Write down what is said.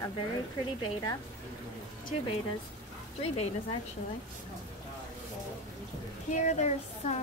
A very pretty betta. Two bettas. Three bettas, actually. Here there's some.